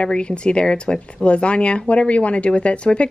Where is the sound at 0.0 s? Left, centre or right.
Left.